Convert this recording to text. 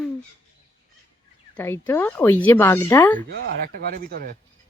তাই তো, ওই যে বাগদা। আর একটা ঘরের ভিতরে।